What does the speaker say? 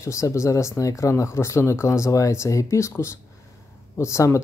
У себе зараз на екранах рослину, яка називається гібіскус. От саме.